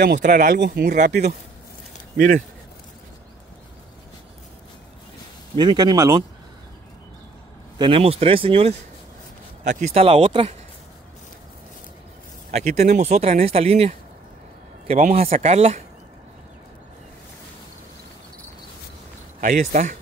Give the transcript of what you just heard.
Voy a mostrar algo muy rápido. Miren. Miren qué animalón. Tenemos tres, señores. Aquí está la otra. Aquí tenemos otra en esta línea que vamos a sacarla. Ahí está.